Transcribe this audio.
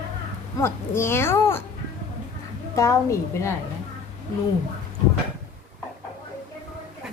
หมดแล้ว ก้าวหนีไปไหนนะนู่น